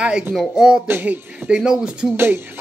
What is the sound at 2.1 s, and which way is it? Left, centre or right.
Speech, right.